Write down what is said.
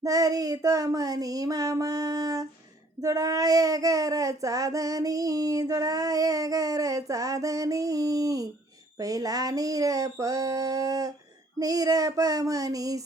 धरी तो म्हणी मामा. जोडाय घरचा धनी, जोडाय घरचा धनी. पहिला निरप निरप म्हणी.